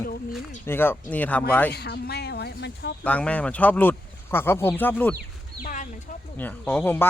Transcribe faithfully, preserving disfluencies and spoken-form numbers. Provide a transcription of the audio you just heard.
โดมิน นี่ก็นี่ทำไว้ ทำแม่ไว้ มันชอบ ตังแม่มันชอบหลุดขวักพระพรหมชอบหลุด บ้านมันชอบหลุด เนี่ยขวักพระพรหมบ้าน